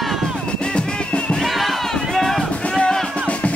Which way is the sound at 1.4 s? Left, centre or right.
Centre.